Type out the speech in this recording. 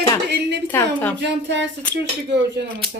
Tamam. Şimdi eline bir tane vuracağım, tersi türsü göreceksin ama sen.